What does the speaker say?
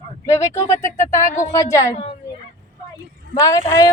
Bebe ko, ba't nagtatago ka dyan? Bakit ayaw?